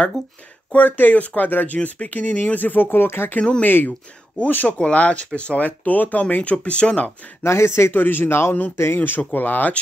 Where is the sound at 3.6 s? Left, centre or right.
Left.